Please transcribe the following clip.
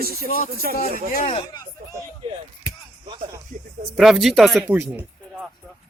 Sprawdzi ta se później.